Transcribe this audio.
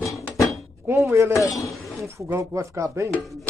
Como ele é um fogão que vai ficar bem